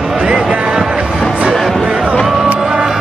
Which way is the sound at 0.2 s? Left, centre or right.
Right.